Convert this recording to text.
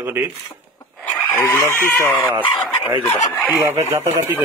করি। এইগুলোর পিছে ওরা আছে। এই যে দেখেন কিভাবে গাতাগাতি।